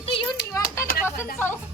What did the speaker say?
येऊन निवांताने बसून पाहू.